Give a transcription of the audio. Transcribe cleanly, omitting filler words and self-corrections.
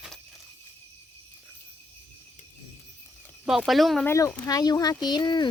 บอกปะลุงนะแม่ลูกหาอยู่หากิน.